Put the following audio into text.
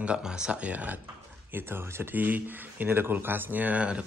Nggak masak ya gitu. Jadi ini ada kulkasnya, ada.